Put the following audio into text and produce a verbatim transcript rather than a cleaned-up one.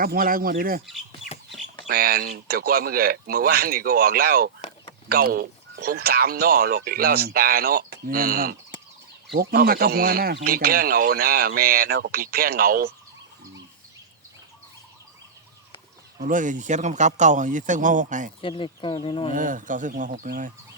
ลับหัวหลายงวดเลยเด้อ แม่นแต่ก่อนมันก็เมื่อวานนี่ก็ออกเล่าเก้าหกสามเนาะหลอกเล่าสตาร์เนาะ แม่นครับหกมันมากับหัวนะ พลิกแพงเอานะแม่เนาะก็พลิกแพงเอา มาเลยก็เขียนกำกับเก่าให้ใส่หัวหกให้ เขียนเลขเก้าน้อย เออเก่าใส่หัวหกเลย.